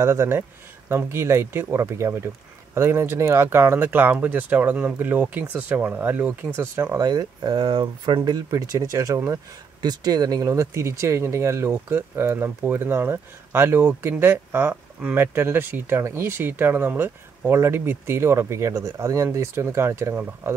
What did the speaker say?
തന്നെ നമുക്ക് ഈ ലൈറ്റ് ഉറപ്പിക്കാൻ പറ്റും. അതെങ്ങനെയാണെന്ന് വെച്ചിട്ടുണ്ടെങ്കിൽ ആ കാണുന്ന ക്ലാമ്പ് ജസ്റ്റ് അവിടെ നിന്ന് നമുക്ക് ലോക്കിംഗ് സിസ്റ്റമാണ്. ആ ലോക്കിംഗ് സിസ്റ്റം അതായത് ഫ്രണ്ടിൽ പിടിച്ചതിന് ശേഷം ഒന്ന് ട്വിസ്റ്റ് ചെയ്തിട്ടുണ്ടെങ്കിൽ, ഒന്ന് തിരിച്ചു കഴിഞ്ഞിട്ടുണ്ടെങ്കിൽ ആ ലോക്ക് നമുക്ക് പോരുന്നതാണ്. ആ ലോക്കിന്റെ ആ മെറ്റലിന്റെ ഷീറ്റാണ്. ഈ ഷീറ്റാണ് നമ്മൾ ഓൾറെഡി ഭിത്തിയിൽ ഉറപ്പിക്കേണ്ടത്. അത് ഞാൻ ജസ്റ്റ് ഒന്ന് കാണിച്ചു തരാം കണ്ടോ. അത്.